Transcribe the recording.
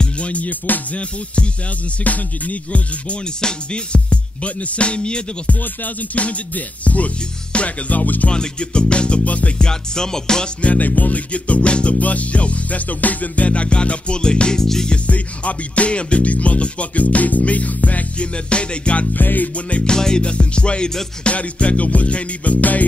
In 1 year, for example, 2,600 Negroes were born in St. Vince, but in the same year there were 4,200 deaths. Crooked crackers always trying to get the best of us. They got some of us, now they wanna get the rest of us. Yo, that's the reason that I gotta pull a hit, G, you see. I'll be damned if these motherfuckers get me. Back in the day, they got paid when they played us and trade us. Now these peckerwoods can't even fade.